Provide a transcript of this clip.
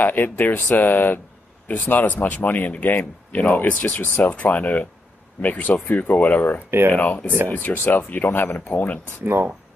There's not as much money in the game. You know, No. It's just yourself trying to make yourself puke or whatever. You know, it's yourself. You don't have an opponent. No.